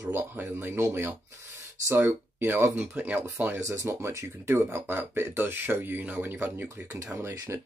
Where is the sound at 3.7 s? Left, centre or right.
Right.